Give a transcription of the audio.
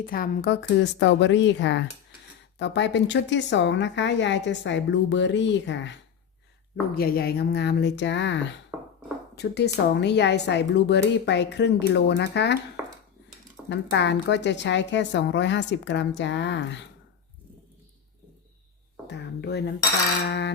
ทำก็คือสตรอเบอรี่ค่ะ ต่อไปเป็นชุดที่สองนะคะ ยายจะใส่บลูเบอรี่ค่ะ ลูกใหญ่ ๆ งามๆเลยจ้า ชุดที่สองนี้ยายใส่บลูเบอรี่ไปครึ่งกิโลนะคะ น้ำตาลก็จะใช้แค่ 250 กรัมจ้า ตามด้วยน้ำตาล